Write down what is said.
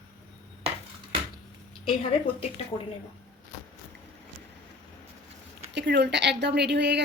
এইভাবে প্রত্যেকটা করে নেব। রোলটা একদম রেডি হয়ে গেছে।